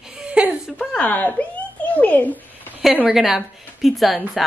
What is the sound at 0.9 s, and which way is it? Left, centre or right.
Speech, left.